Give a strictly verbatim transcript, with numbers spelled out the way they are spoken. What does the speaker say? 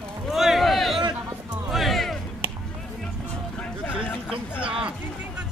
要全速冲刺啊！